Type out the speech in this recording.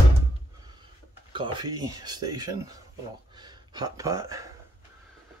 Coffee station, little hot pot.